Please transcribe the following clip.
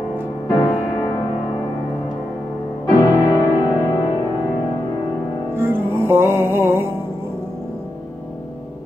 At all.